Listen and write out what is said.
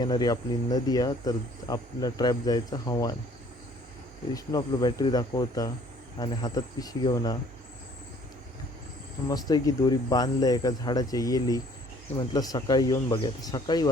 येणारी आपली नदी हा, तर आपला ट्रॅप जायचा हवान. विष्णू आपलं बॅटरी दाखवता आणि हातात पिशी घेऊन हा. मस्त की दोरी बांधलं एका झाडाच्या येली. म्हटलं सकाळी येऊन बघूया. तर सकाळी.